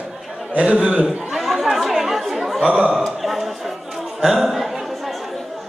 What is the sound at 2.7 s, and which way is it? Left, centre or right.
Speech, centre.